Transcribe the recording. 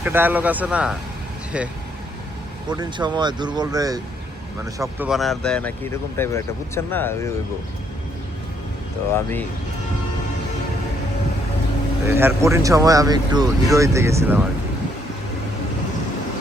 একটা ডায়ালগ আছে না যে কঠিন সময় দুর্বল রে মানে শক্ত বানায় দেয় নাকি এরকম টাইপের একটা, বুঝছেন না? ওই হইব। তো আমি হ্যাঁ, কঠিন সময় আমি একটু হিরো হইতে গেছিলাম আর কি।